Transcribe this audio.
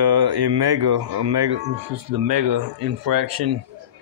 Omega, this is the Mega Infraction.